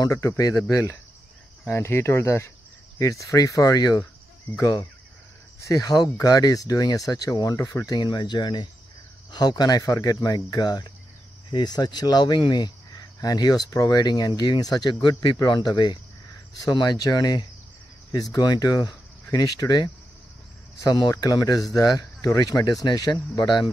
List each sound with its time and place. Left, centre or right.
0.0 s speech: left
1.7 s speech: left
3.0 s speech: left
7.8 s speech: left
13.2 s speech: left
16.6 s speech: left
20.8 s speech: left